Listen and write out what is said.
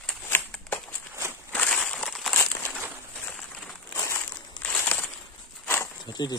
Смотрите.